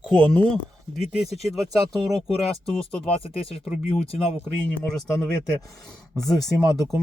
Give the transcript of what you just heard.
Кону 2020 року рестову, 120 тисяч пробігу. Ціна в Україні може становити з всіма документами.